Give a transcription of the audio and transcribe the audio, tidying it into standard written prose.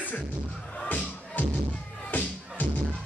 Listen.